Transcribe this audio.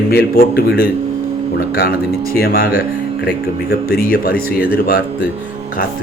மேல் போட்டுவிடு. உனக்கானது நிச்சயமாக கிடைக்கும். மிகப்பெரிய பரிசு எதிர்பார்த்து காத்து.